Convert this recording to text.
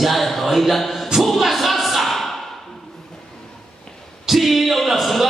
Njaa ya kawaida, funga sasa. Si ile unafunga.